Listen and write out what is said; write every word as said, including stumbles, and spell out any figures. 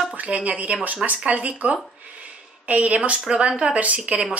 Pues le añadiremos más caldico e iremos probando a ver si queremos.